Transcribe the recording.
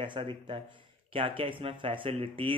कैसा दिखता है, क्या क्या इसमें फैसिलिटीज़।